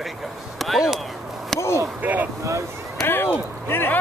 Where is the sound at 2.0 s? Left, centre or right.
Right.